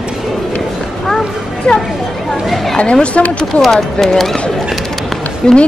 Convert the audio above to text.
Chocolate. A ne možeš samo čokoladu da jedeš. You need